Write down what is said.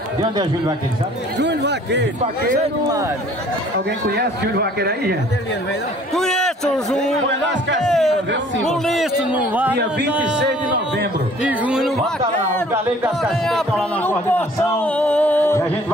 De onde é Júlio Vaqueiro, sabe? Júlio Vaqueiro. Vaqueiro. Alguém conhece Júlio Vaqueiro aí, gente? Conheço o Júlio Foi nas Cacimbas, viu? Ulisses no Dia 26 de novembro. E Júlio Vaqueiro. Lá, os galegos das Cacimbas estão lá na coordenação. E a gente